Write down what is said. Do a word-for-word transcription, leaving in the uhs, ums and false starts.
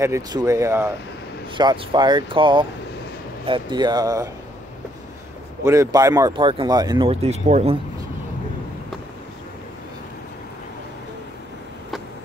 Headed to a uh, shots fired call at the uh, what is it, Bi-Mart parking lot in Northeast Portland.